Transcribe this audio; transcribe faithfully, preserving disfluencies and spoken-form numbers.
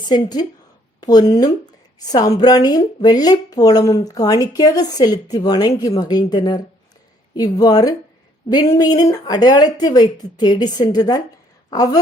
சென்று பொன்னும் சாம்பிராணியும் வெள்ளை போளமும் காணிக்கையாக செலுத்தி வணங்கி மகிழ்ந்தனர். இவ்வாறு விண்மீனின் அடையாளத்தை வைத்து தேடி சென்றதால் அவர்.